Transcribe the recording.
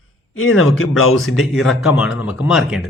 ഇനി നമുക്ക് ബ്ലൗസിന്റെ ഇറക്കമാണ് നമുക്ക് മാർക്ക് ചെയ്യേണ്ടത്.